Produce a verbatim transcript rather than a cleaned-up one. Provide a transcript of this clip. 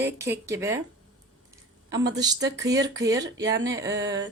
Kek gibi. Ama dışta kıyır kıyır, yani e,